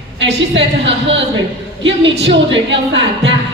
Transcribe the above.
And she said to her husband, give me children, else I die.